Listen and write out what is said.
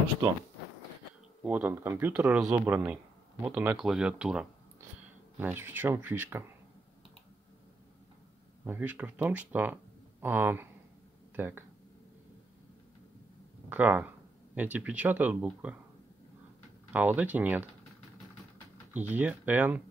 Ну что, вот он, компьютер разобранный. Вот она, клавиатура. Значит, в чем фишка? А фишка в том, что так, К эти печатают буквы, а вот эти нет. Е, Н.